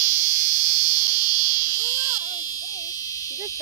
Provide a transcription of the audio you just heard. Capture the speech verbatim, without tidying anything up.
You just